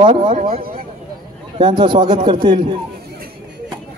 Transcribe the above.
यांचं स्वागत करतील.